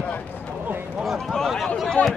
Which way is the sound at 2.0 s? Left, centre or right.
Left.